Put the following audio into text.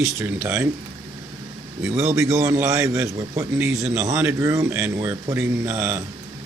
Eastern Time. We will be going live as we're putting these in the haunted room, and we're putting